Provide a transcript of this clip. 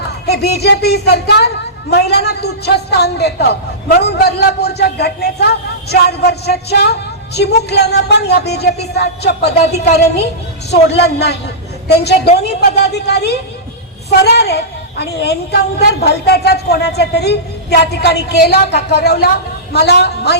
हे बीजेपी सरकार महिलांना तुच्छ स्थान देतं, म्हणून बदलापूरच्या घटनेचा 4 वर्षाच्या चिमुकल्यांना पण या बीजेपीच्या पदाधिकाऱ्यांनी सोडलं नाही. त्यांचे दोन्ही पदाधिकारी फरार आहेत आणि एन्काउंटर भलत्याच्याच कोणाच्या तरी त्या ठिकाणी केला का करवला मला माहित.